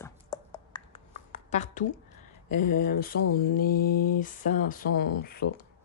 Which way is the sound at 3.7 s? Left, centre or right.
Left.